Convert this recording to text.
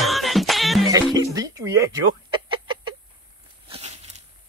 Dicho y hecho.